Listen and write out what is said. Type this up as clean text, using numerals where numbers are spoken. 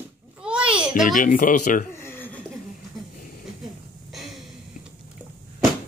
Boy, You're getting closer.